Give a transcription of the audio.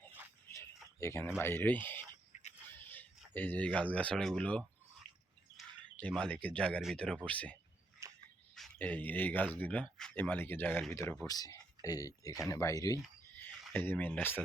এখানে বাইরেই এই যে গাছগাছালিগুলো এই মালিকের জায়গার ভিতরে পড়ছে। এই এই গাছগুলো এই মালিকের জায়গার ভিতরে পড়ছে। এই এখানে বাইরেই এই যে মেন রাস্তা।